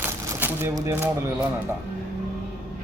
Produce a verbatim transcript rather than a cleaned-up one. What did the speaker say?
പുതിയ പുതിയ മോഡലുകളാണ് കേട്ടോ.